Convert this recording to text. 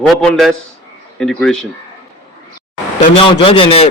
Weaponless integration. တမြောင်ကျွမ်းကျင်တဲ့။